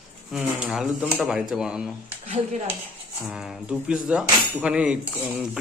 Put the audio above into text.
আলুর দমটা বাড়িতে বানানো। কালকে রাত। হ্যাঁ, দু পিস দাও একটুখানি।